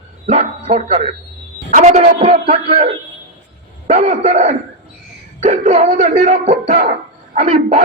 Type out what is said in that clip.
না সরকারের। আমাদের অপরাধ থাকলে ব্যবস্থা নেন, কিন্তু আমাদের নিরাপত্তা আমি।